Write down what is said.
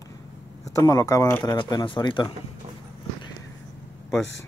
Esto me lo acaban de traer apenas ahorita. Pues.